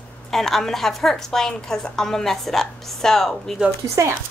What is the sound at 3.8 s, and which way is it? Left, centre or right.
Speech, right.